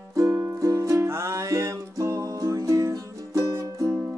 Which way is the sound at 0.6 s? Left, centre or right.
Right.